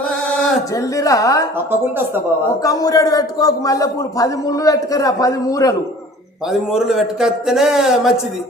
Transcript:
జల్దిరా. తప్పకుండా వస్తా బావా. ఒక్క మూరెడు పెట్టుకోకు మల్లెపూలు, 10 ముళ్ళు పెట్టుకరా, 10 మూరలు. 10 మూరలు పెట్టుకొస్తేనే మంచిది.